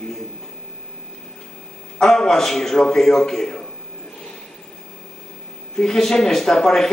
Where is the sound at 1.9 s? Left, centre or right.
Centre.